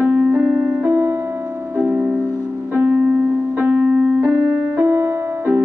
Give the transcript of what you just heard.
(no speech)